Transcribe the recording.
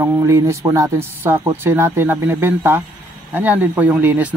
Yung linis po natin sa kotse natin na binebenta, ganyan din po yung linis.